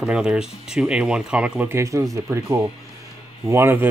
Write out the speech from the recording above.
Sacramento, there's two A1 comic locations. They're pretty cool. One of them